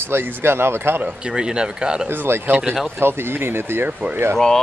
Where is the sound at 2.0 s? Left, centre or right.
Right.